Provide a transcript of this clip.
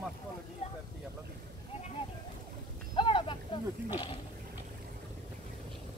মাছ।